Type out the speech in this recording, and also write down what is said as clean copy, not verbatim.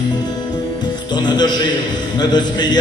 Хто не дожив, не досміявся.